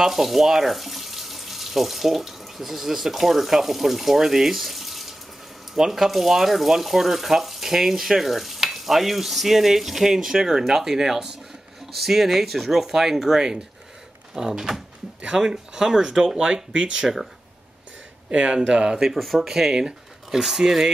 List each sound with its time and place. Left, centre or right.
0.0 s speech: centre
18.3 s speech: right
19.1 s speech: centre
19.4 s speech: centre